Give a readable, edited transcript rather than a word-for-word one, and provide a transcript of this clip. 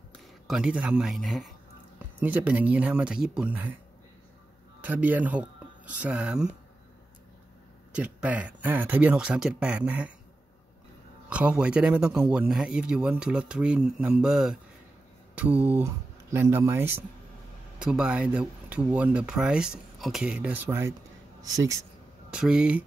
ก่อนที่จะทำใหม่นะฮะ นี่จะเป็นอย่างนี้นะฮะ มาจากญี่ปุ่นนะฮะ ทะเบียน 6378ทะเบียน 6378 นะฮะ ขอหวยจะได้ไม่ต้องกังวลนะฮะ If you want to lottery number to randomize to buy the to win the prize. Okay, that's right. 6 3.